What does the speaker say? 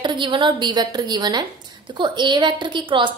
Given और B vector given है। देखो, ए वेक्टर की क्रॉस।